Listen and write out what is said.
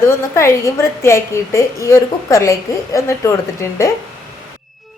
അതൊന്ന് കഴുകി വൃത്തിയാക്കിയിട്ട് ഈ ഒരു കുക്കറിലേക്ക് ഒന്ന് ഇട്ട് കൊടുത്തിട്ടുണ്ട്.